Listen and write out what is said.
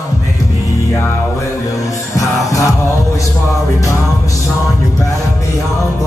Maybe I will lose. Papa always worry about my son. You better be humble.